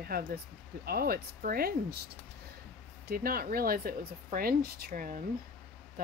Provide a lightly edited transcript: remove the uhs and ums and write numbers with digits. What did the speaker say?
I have this, oh, it's fringed. Did not realize it was a fringe trim.